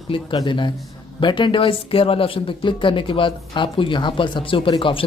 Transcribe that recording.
Click कर देना है। Battery and device care वाले ऑप्शन पर क्लिक करने के बाद आपको यहाँ पर सबसे ऊपर एक ऑप्शन